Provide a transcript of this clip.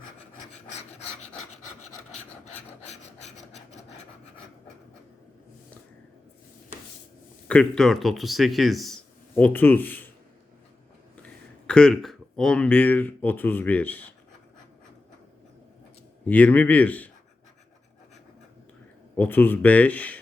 44, 38, 30, 40, 11, 31, 21, 35.